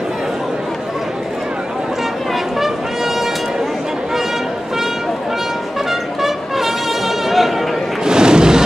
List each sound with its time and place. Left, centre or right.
5.9 s music: centre
8.0 s music: right